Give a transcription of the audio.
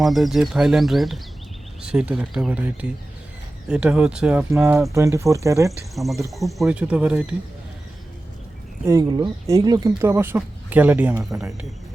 আমাদের যে Thailand red, সেইটার একটা ভ্যারাইটি। এটা হচ্ছে আপনার 24 ক্যারেট, আমাদের খুব পরিচিত ভ্যারাইটি। এইগুলো কিন্তু আবার সব ক্যালাডিয়ামের ভ্যারাইটি।